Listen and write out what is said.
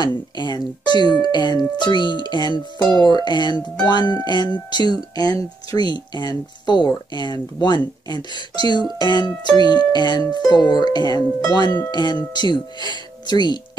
1 and 2 and 3 and 4 and 1 and 2 and 3 and 4 and 1 and 2 and 3 and 4 and 1 and 2, 3.